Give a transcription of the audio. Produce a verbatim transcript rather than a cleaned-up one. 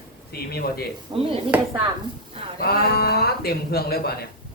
สี่มีบ่เจ๊ มันมีมีแต่สาม อ้าว ป้าดเต็มเครื่องเลยป่ะเนี่ย